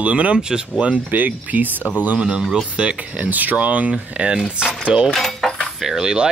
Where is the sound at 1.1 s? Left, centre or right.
Right.